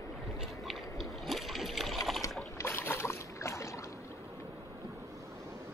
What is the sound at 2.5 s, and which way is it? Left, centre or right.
Boat, left.